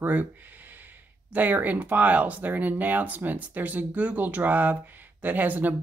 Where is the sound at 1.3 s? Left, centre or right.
Right.